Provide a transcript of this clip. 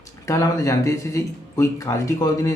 তাহলে আমাদের জানতে চাইছে যে ওই কাজটি কতদিনে।